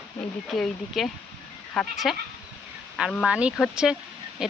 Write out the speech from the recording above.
এইদিকে ওইদিকে খাচ্ছে। আর মানিক হচ্ছে।